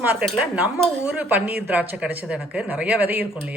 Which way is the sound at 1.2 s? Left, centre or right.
Right.